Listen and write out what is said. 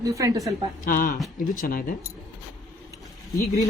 Different ಸ್ವಲ್ಪ. ಹಾ, ಇದು ಚೆನ್ನಾಗಿದೆ. ಈ ಗ್ರೀನ್.